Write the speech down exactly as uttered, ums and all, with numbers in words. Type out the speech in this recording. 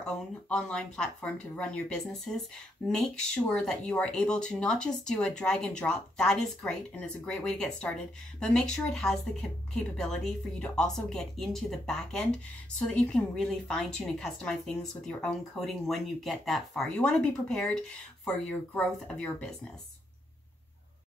Own online platform to run your businesses, make sure that you are able to not just do a drag and drop. That is great and it's a great way to get started, but make sure it has the cap- capability for you to also get into the back end so that you can really fine tune and customize things with your own coding when you get that far. You want to be prepared for your growth of your business.